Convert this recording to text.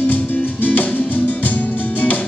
(no speech)